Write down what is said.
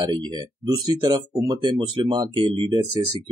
रही है। दूसरी तरफ उम्मत मुस्लिमा के लीडर से।